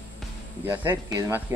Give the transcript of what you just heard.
de hacer, que es más que